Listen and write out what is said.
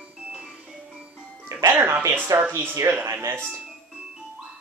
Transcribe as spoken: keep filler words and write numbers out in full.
There better not be a star piece here that I missed.